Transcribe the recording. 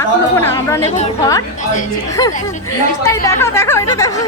নেবো না, আমরা নেবো ঘট। এই দেখো দেখো, এটা দেখো।